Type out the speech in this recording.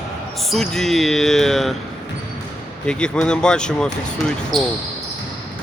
Судді, яких ми не бачимо, фіксують фол.